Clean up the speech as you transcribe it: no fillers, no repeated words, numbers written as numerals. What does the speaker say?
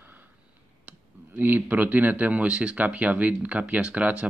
Ή προτείνετε μου εσείς κάποια σκράτσα.